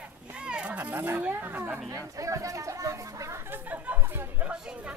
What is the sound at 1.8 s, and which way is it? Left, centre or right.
Speech, right.